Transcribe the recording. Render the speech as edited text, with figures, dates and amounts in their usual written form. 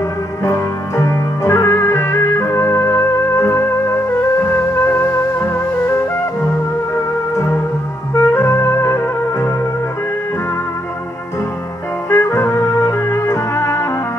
(no speech)